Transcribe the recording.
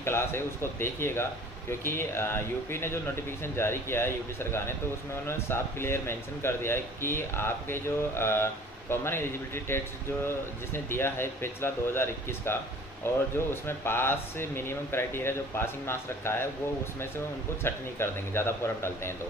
Class है उसको देखिएगा, क्योंकि यूपी ने जो नोटिफिकेशन जारी किया है यूपी सरकार ने, तो उसमें उन्होंने साफ क्लियर मेंशन कर दिया है कि आपके जो common eligibility test जो जिसने दिया है पिछला 2021 का, और जो उसमें पास मिनिमम क्राइटेरिया जो पासिंग मार्क्स रखा है वो उसमें से उनको छटनी कर देंगे, ज़्यादा फॉर्म डालते हैं तो।